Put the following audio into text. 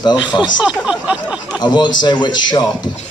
Belfast. I won't say which shop.